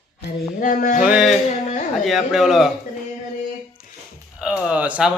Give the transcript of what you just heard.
હરે રામ. હવે આજે આપણે ઓલો હરે હરે. સાબન.